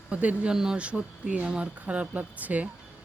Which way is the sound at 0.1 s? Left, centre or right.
Right.